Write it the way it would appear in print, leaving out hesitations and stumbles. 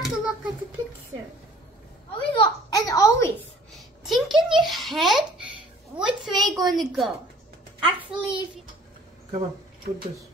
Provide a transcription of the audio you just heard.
Have to look at the picture. Always and always think in your head which way going to go. Actually, if you Come on, put this.